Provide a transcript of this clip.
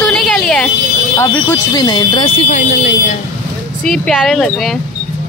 तूने क्या लिया है? अभी कुछ भी नहीं, ड्रेस ही फाइनल नहीं है। सी प्यारे लग रहे हैं।